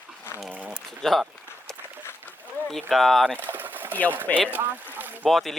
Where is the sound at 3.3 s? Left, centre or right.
Right.